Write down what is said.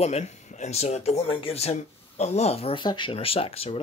Woman, and so that the woman gives him a love or affection or sex or whatever.